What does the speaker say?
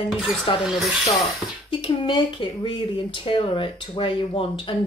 Then you just add another shot. You can make it really and tailor it to where you want and